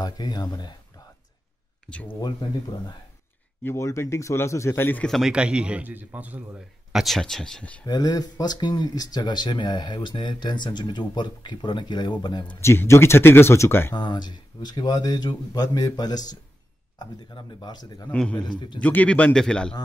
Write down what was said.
आके यहाँ बनाया है पूरा हाथ से। जी। तो वॉल पेंटिंग पुराना है। ये वॉल पेंटिंग 1647 के समय का ही है। जी जी, 500 साल हो रहा है। अच्छा। पहले फर्स्ट किंग इस जगह से में आया है, उसने 10th century में जो ऊपर की पुराना किला है वो बनाया हुआ है। जी, जो कि क्षतिग्रस्त हो चुका है। हाँ जी, उसके बाद ये जो बाद में पैलेस अभी देखा ना आपने, बाहर से देखा ना, जो कि अभी बंद है फिलहाल।